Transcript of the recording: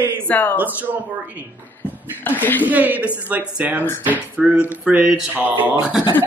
So let's show them what we're eating. Okay. Hey, this is like Sam's dig through the fridge haul.